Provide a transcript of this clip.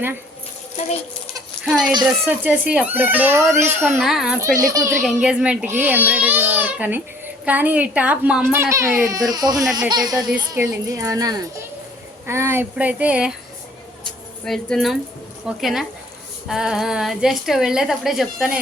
ఈ డ్రెస్ వచ్చేసి అప్పుడెప్పుడో తీసుకున్నా పెళ్లి కూతురికి ఎంగేజ్మెంట్కి ఎంబ్రాయిడరీ వర్క్ అని. కానీ ఈ టాప్ మా అమ్మ నాకు దొరకకుండా ఎటేటో తీసుకెళ్ళింది. అవునా? ఇప్పుడైతే వెళ్తున్నాం, ఓకేనా? జస్ట్ వెళ్ళేటప్పుడే చెప్తాను.